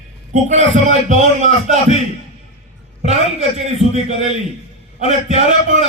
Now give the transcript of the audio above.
કુકણા સમાજ ભવન વાંસદાથી પ્રાંત કચેરી સુધી કરેલી અને ત્યારે પણ.